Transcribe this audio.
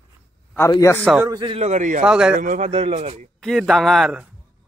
আৰু ইয়াত চাওক। চাওক guys, কি ডাঙৰ।